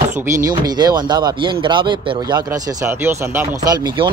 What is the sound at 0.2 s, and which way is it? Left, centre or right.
Speech, centre.